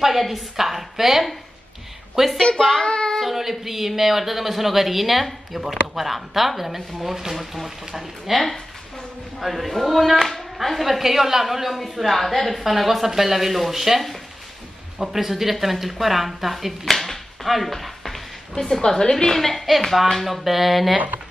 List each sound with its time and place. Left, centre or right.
0.0 s speech: centre
2.4 s a woman's voice: left
2.8 s child singing: left
3.3 s speech: centre
15.1 s speech: centre
16.9 s a sound: centre
18.9 s a woman's voice: left
19.3 s a woman's voice: centre
20.2 s speech: centre